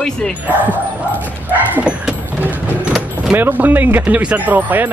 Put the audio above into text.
Boys eh. Meron bang nainganyo isang tropa yan?